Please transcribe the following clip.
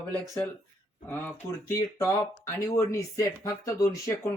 XXL kurti, top आणि ओढणी set फक्त 249.